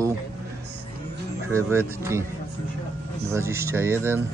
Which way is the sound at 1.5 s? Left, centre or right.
Centre.